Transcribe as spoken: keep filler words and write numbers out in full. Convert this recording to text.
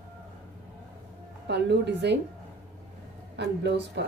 Pallu design and blouse.